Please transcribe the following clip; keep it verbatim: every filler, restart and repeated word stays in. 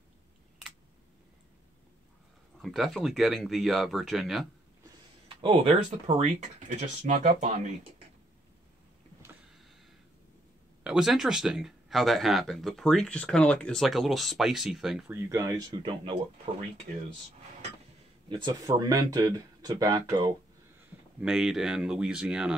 I'm definitely getting the uh, Virginia. Oh, there's the Perique. It just snuck up on me. That was interesting how that happened. The Perique just kind of like is like a little spicy thing for you guys who don't know what Perique is. It's a fermented tobacco made in Louisiana.